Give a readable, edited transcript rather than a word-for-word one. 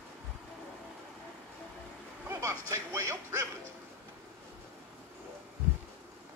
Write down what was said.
I'm about to take away your privilege.